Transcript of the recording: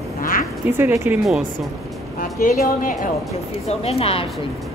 Tá? Quem seria aquele moço? Aquele homem, é o que eu fiz a homenagem.